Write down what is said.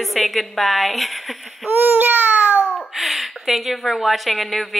Say goodbye. No. Thank you for watching a new video.